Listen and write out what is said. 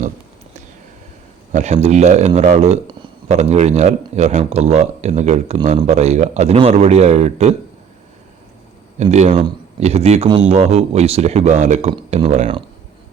അൽഹംദുലില്ലാ എന്നൊരാൾ പറഞ്ഞു കഴിഞ്ഞാൽ യർഹമുക്കല്ലാ എന്ന് കേൾക്കുന്നവനും പറയുക. അതിന് മറുപടിയായിട്ട് എന്ത് ചെയ്യണം? യഹ്ദീക്കുമുല്ലാഹു വയുസ്ലിഹു ബാലക്കും എന്ന് പറയണം.